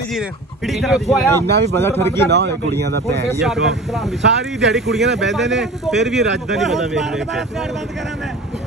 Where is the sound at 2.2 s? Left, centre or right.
Right.